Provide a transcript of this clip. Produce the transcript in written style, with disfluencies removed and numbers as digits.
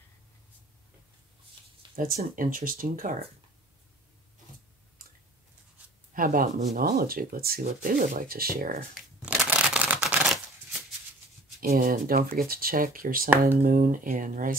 That's an interesting card. How about Moonology? Let's see what they would like to share. And don't forget to check your sun, moon, and rising.